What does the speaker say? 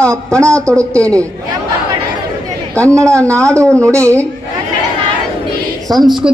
ಪಣ ತೊಡುತ್ತೇನೆ. ಕನ್ನಡ ನಾಡು ನುಡಿ ಸಂಸ್ಕೃತಿ.